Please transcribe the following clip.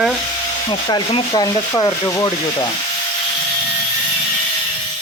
മുക്കാൽക്ക് മുക്കാലിന്റെ square tube ഓടിക്കും കേട്ടോ.